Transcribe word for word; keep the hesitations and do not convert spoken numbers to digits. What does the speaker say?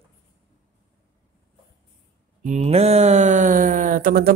Nah, teman-teman.